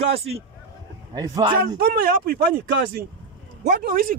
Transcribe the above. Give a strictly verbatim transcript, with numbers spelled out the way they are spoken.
Kazi. Haifanyi. Transformer ya hapo ifanyi kazi. Watu hawezi.